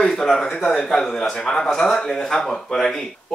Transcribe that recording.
Visto la receta del caldo de la semana pasada, le dejamos por aquí.